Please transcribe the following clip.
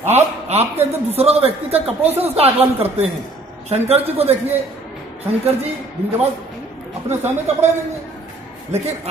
आप आपके अंदर दूसरा व्यक्ति का कपड़ों से उसका आकलन करते हैं। शंकर जी को देखिए, शंकर जी जिनके पास अपने स्वयं कपड़े नहीं है, लेकिन।